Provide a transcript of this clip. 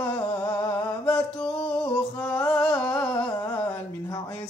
ותאכל מן העץ.